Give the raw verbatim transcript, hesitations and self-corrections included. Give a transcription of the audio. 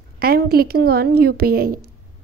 I am clicking on U P I.